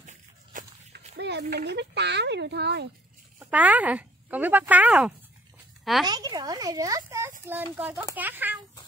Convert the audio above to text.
Bây giờ mình đi bắt tá mới được thôi. Bắt tá hả? Con biết bắt tá không? Hả? Lấy cái rổ này rớt lên coi có cá không.